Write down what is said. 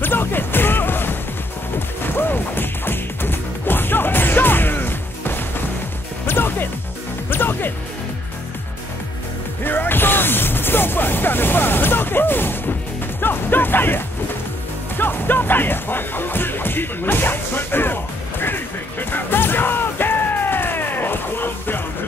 Hadouken! Hadouken! Hadouken! Here I come! Sofa Hadouken! Fighters are really evenly all bets are off. Anything can happen now. Hadouken! All boils down to